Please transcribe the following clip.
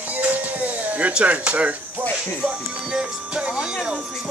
Your turn, sir.